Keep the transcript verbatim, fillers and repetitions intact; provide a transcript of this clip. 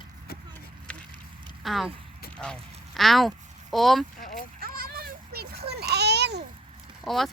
เอา เอา เอาโอม เอา เอามันปีนขึ้นเอง โอมเอา